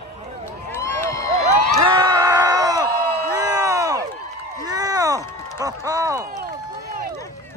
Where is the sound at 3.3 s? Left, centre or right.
Centre.